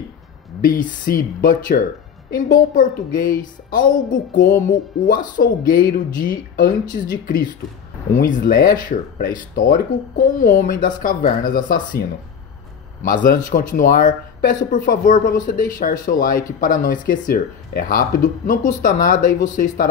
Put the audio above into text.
BC Butcher. Em bom português, algo como o açougueiro de antes de Cristo. Um slasher pré-histórico com um homem das cavernas assassino. Mas antes de continuar, peço por favor para você deixar seu like para não esquecer. É rápido, não custa nada e você estará